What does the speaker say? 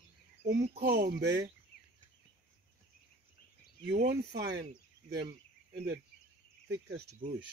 Umkhombe, you won't find them in the thickest bush.